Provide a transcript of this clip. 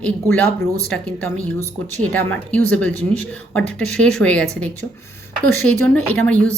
এই গুলাব রোজটা কিন্তু আমি ইউজ করছি, এটা আমার ইউজেবল জিনিস, অর্ধেকটা শেষ হয়ে গেছে দেখছো, তো সেই জন্য এটা আমার ইউজ।